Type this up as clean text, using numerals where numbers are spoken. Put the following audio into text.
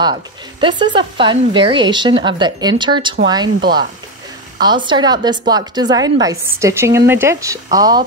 This is a fun variation of the intertwine block. I'll start out this block design by stitching in the ditch all